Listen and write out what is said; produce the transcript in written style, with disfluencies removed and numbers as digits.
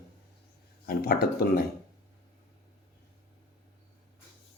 आणि फाटत पण नाही.